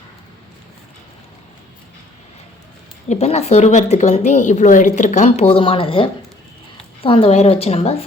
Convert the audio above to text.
இப்போ நான் சொருவறதுக்கு வந்து இவ்வளோ எடுத்திருக்கேன், போதுமானது. ஸோ அந்த ஒயரை வச்சு நம்ம